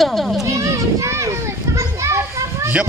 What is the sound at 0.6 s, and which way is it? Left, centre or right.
Children playing, right.